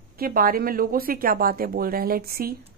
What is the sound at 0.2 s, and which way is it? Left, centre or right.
Speech, right.